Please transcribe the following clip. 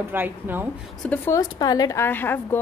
Right now. So the first palette I have got.